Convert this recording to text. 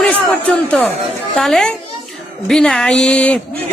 19 পর্যন্ত। তাহলে বিনাই।